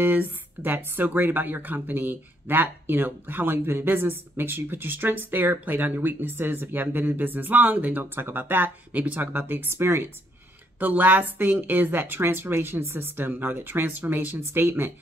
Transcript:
Is that's so great about your company, that, you know, how long you've been in business. Make sure you put your strengths there, play down your weaknesses. If you haven't been in business long, then don't talk about that. Maybe talk about the experience. The last thing is that transformation system or that transformation statement.